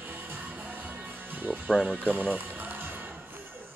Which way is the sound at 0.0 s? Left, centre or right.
Right.